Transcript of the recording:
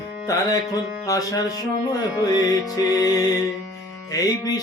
তার এখন আসার সময় হয়েছে। এই।